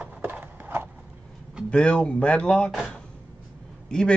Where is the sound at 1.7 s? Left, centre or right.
Centre.